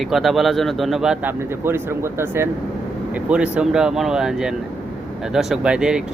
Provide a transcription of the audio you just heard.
এই কথা বলার জন্য ধন্যবাদ। আপনি যে পরিশ্রম করতেছেন, এই পরিশ্রমটা মনে করেন যে দর্শক ভাইদের একটু।